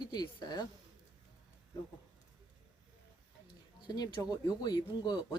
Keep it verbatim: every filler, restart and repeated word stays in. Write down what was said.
여기도 있어요. 요거. 손님 저거 요거 입은 거.